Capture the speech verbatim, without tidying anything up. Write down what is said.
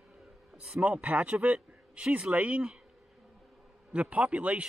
A small patch of it. She's laying. The population.